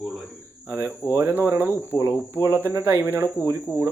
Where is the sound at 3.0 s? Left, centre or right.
Right.